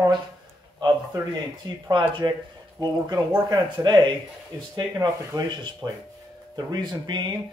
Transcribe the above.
Front of the 38T project. What we're going to work on today is taking off the Glacius plate. The reason being